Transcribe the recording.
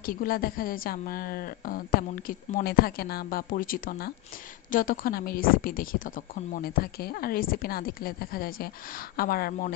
বাকিগুলা দেখা যায় যে আমার তেমন কি মনে থাকে না বা পরিচিত না। যতক্ষণ আমি রেসিপি দেখি ততক্ষণ মনে থাকে, আর রেসিপি না দেখলে দেখা যায় যে আমার আর মনে।